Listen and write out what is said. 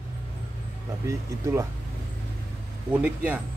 Tapi itulah uniknya.